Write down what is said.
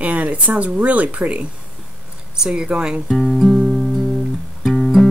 And it sounds really pretty. So you're going.